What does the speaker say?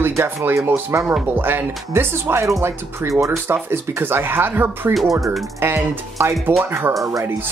Definitely the most memorable. And this is why I don't like to pre-order stuff, is because I had her pre-ordered and I bought her already.